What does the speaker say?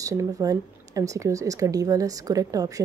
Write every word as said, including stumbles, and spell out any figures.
Number one M C Qs, इसका D वाला correct option.